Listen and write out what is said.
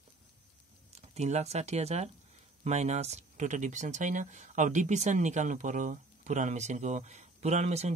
3,60,000 minus total depreciation छैन। अब depreciation निकाल्नु पर्यो पुरानो मेसिनको। पुरानो मेसिन।